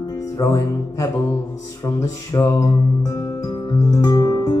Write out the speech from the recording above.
Throwing pebbles from the shore.